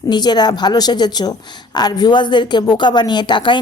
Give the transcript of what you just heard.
নিজেরা ভালো সেজেছ আর ভিউয়ার্সদেরকে বোকা বানিয়ে টাকা।